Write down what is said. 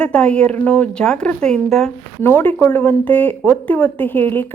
ತಾಯಿಯರನ್ನು ಜಾಗ್ರತೆಯಿಂದ ನೋಡಿಕೊಳ್ಳುವಂತೆ ಒತ್ತಿ ಒತ್ತಿ ಹೇಳಿ.